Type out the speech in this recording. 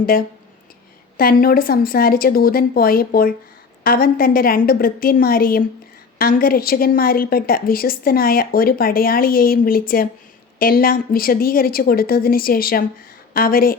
തന്നോട് സംസാരിച്ച ദൂതൻ പോയപ്പോൾ അവൻ തന്റെ രണ്ട് ഭൃത്യന്മാരെയും അംഗരക്ഷകന്മാരിൽപ്പെട്ട വിശ്വസ്തനായ ഒരു പടയാളിയെയും വിളിച്ച് എല്ലാം വിശദീകരിച്ചു കൊടുത്തതിനു ശേഷം അവരെ